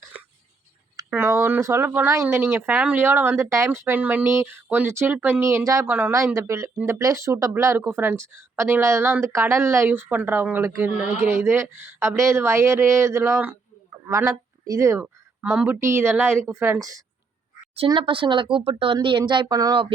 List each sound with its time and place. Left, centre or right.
1.1 s speech: right
2.7 s speech: centre
3.0 s speech: right
5.8 s speech: right
6.1 s speech: right; by 11.1 s centre
11.2 s speech: right
13.9 s a sound: right
14.3 s speech: right
15.0 s speech: centre
15.8 s speech: right
17.8 s a woman's voice: right
19.5 s speech: right